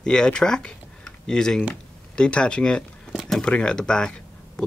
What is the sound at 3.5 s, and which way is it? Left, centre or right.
Speech, centre.